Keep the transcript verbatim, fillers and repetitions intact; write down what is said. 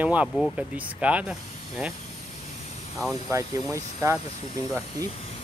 É uma boca de escada, né? Onde vai ter uma escada subindo aqui.